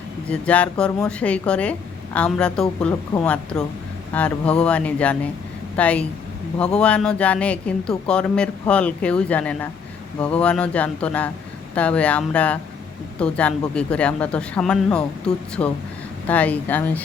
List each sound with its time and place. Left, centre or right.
0.3 s speech: centre